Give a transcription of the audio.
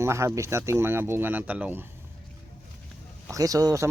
Ma-harvest nating mga bunga ng talong. Okay, so sa